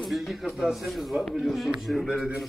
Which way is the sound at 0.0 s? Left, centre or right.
Centre.